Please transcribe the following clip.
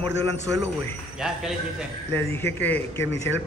Mordió el anzuelo, güey. ¿Ya? ¿Qué le dijiste? Le dije que me hiciera el